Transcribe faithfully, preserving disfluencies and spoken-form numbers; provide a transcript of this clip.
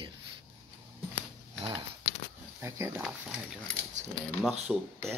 Ah, un paquet d'affaires, là, un morceau de.